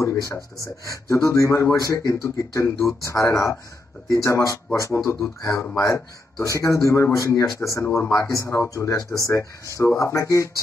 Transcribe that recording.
পরিবেশে আসতেছে। যদিও 2 মাস বয়সে কিন্তু কিটটেন দুধ ছাড়ে না, 3-4 মাস বয়স পর্যন্ত দুধ খায় ওর মায়ের। তো সেখানে 2 মাস বয়সে নিয়ে আসতেছেন, ওর মাকে ছাড়াও চলে আসতেছে। তো আপনাকে